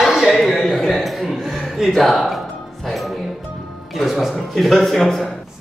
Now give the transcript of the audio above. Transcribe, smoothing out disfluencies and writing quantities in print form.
いいよいいよいいよね。うん。いい。じゃあ最後に披露しますか。披露します。